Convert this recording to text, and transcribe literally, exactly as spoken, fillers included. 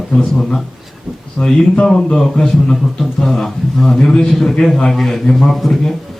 ಕೆಲಸವನ್ನ. ಸೊ ಇಂಥ ಒಂದು ಅವಕಾಶವನ್ನ ಕೊಟ್ಟಂತ ಆ, ನಿರ್ದೇಶಕರಿಗೆ ಹಾಗೆ ನಿರ್ಮಾಪಕರಿಗೆ.